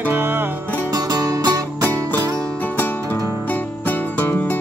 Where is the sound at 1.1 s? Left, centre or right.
Right.